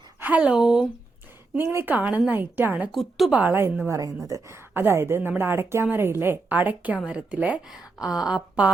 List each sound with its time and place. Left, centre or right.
0.2 s speech: right
0.5 s speech: centre
1.5 s a woman's voice: right
2.9 s speech: centre
3.5 s speech: right
3.9 s speech: right
4.5 s a woman's voice: right
7.7 s speech: centre